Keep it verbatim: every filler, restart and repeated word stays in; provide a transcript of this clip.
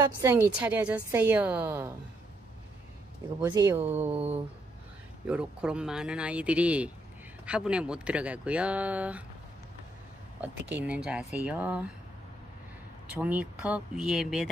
밥상이 차려졌어요. 이거 보세요. 요렇게 많은 아이들이 화분에 못 들어가고요. 어떻게 있는지 아세요? 종이컵 위에 매달.